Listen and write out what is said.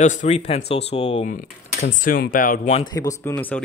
Those 3 pencils will consume about 1 tablespoon of sodium.